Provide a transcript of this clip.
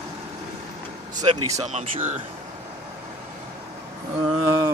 70 something, I'm sure.